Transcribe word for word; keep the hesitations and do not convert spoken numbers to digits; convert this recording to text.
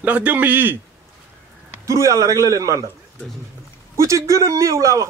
Ndax jëmm yii turu yàlla rek la leen màndal. Ku ci gën a néew laa wax.